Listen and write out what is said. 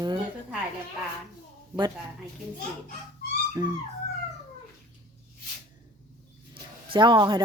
มื้อสุดท้ายแล้วปลา เบิด ก็ให้กินสี สิเอาออกให้